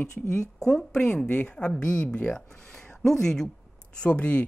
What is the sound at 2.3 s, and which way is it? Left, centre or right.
Speech, centre.